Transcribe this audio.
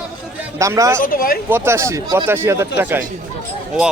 দামটা 85,000 টাকায়। ওয়াও।